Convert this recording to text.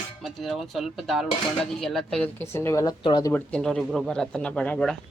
ಮತ್ತು ಇದ್ರಾಗ ಒಂದು ಸ್ವಲ್ಪ ದಾಲ್ ಉಳ್ಕೊಂಡು ಈಗೆಲ್ಲ ತೆಗೆದು ಕೇಸಿಂದ ಇವೆಲ್ಲ ತೊಳೆದು ಬಿಡ್ತೀನಿ. ಅವ್ರಿಬ್ರು ಬರತನ ಬಡ ಬಡ.